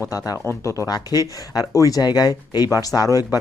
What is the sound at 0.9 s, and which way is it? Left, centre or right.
Speech, left.